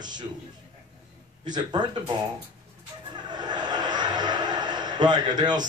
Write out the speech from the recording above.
Shoes. He said, burnt the ball. Right, they'll.